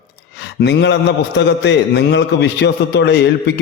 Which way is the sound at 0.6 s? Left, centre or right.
Left.